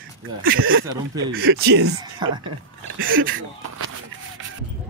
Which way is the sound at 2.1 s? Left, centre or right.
Centre.